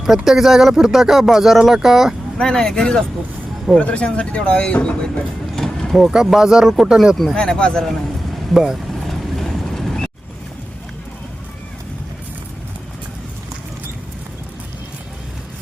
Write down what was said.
प्रत्येक जागेला फिरता का बाजाराला का? नाही नाही, घरीच असतो. हो. प्रदर्शनासाठी तेवढा येतो बैल बाहेर. हो का? बाजाराला कुठं नेत नाही? नाही नाही, बाजाराला नाही. बर.